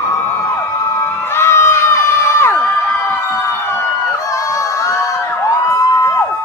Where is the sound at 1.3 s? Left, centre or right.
Left.